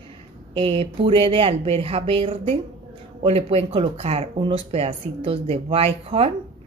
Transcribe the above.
Puré de alberja verde, o le pueden colocar unos pedacitos de bacon.